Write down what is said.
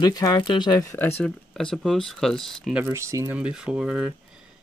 The characters, I suppose, because never seen them before.